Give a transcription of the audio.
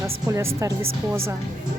Поліестер віскоза.